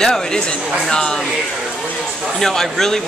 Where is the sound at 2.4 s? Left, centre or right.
Centre.